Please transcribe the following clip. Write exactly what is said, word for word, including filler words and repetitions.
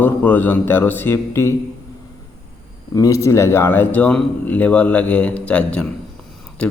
প্রয়োজন তেরো সিএফটি, মিস্ত্রি লাগে আড়াইজন, লেবার লাগে চারজন। তো।